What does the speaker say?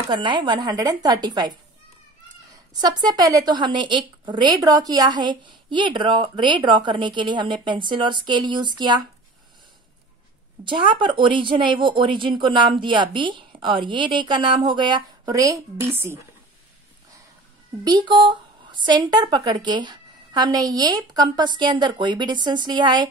करना है 135। सबसे पहले तो हमने एक रे ड्रॉ किया है। ये रे ड्रॉ करने के लिए हमने पेंसिल और स्केल यूज किया। जहां पर ओरिजिन है वो ओरिजिन को नाम दिया बी और ये रे का नाम हो गया रे BC। B को सेंटर पकड़ के हमने ये कंपास के अंदर कोई भी डिस्टेंस लिया है।